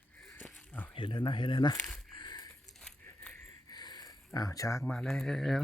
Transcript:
อ้าวเห็นแล้วนะเห็นแล้วนะ อ้าวช้างมาแล้ว